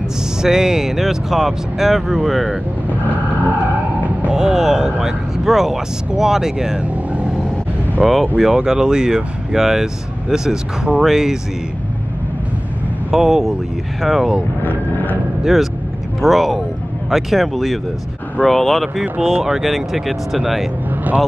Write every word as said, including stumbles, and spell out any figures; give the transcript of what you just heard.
Insane. There's cops everywhere. Oh my, bro, a squad again. Oh, we all gotta leave, guys. This is crazy. Holy hell. There's, bro, I can't believe this. Bro, a lot of people are getting tickets tonight. A